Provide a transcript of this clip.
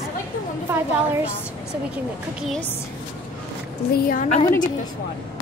$5 so we can get cookies. Liana, I'm gonna get this one.